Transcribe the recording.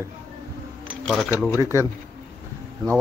Para que lubriquen. No.